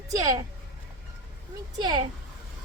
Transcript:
മിച്ചേ മിച്ചേ.